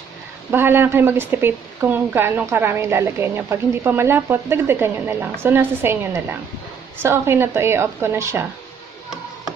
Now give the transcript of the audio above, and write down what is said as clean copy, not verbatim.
Bahala na kayo mag-estimate kung gaano karami lalagay nyo. Pag hindi pa malapot, dagdagan nyo na lang. So, nasa sa inyo na lang. So, okay na to. I-off ko na siya.